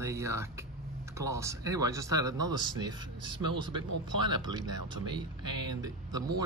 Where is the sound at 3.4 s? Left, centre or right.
Right.